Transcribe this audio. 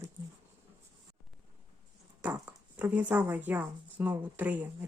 Так, пров'язала я знову три.